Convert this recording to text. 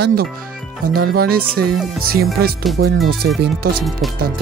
Juan Álvarez siempre estuvo en los eventos importantes.